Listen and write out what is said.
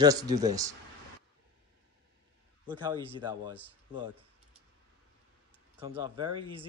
Just to do this. Look how easy that was. Look. Comes off very easy.